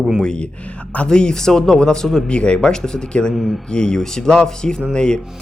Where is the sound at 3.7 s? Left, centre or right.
Centre.